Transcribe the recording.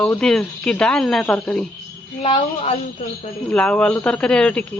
ওদের কি ডাল না তরকারি? লাউ আলু তরকারি। লাউ আলু তরকারি। আর ওটা কি?